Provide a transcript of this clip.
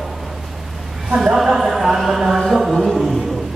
ท่านรับราชการมานานย่อมรู้ดี